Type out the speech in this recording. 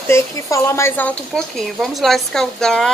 Tem que falar mais alto um pouquinho. Vamos lá escaldar.